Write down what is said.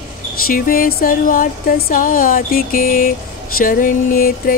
शिवे सर्वार्थसाधिके शरण्ये।